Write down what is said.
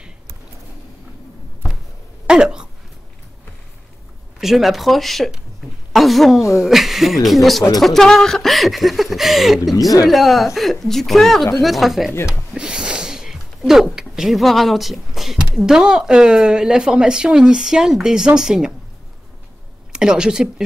Alors, je m'approche avant qu'il ne soit trop tard du cœur de notre affaire. Donc, je vais voir ralentir. Dans la formation initiale des enseignants. Alors, je sais,